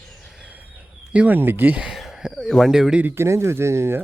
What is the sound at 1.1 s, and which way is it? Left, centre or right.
Speech, centre.